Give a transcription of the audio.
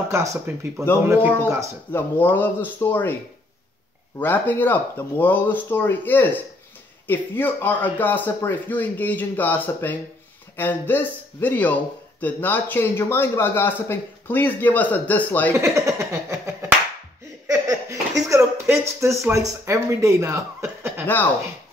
Gossiping, people. And don't let people gossip. The moral of the story, wrapping it up, the moral of the story is, if you are a gossiper, if you engage in gossiping, and this video did not change your mind about gossiping, please give us a dislike. He's gonna pitch dislikes every day now. Now,